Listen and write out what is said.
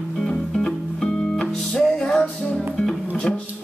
Sing and sing just.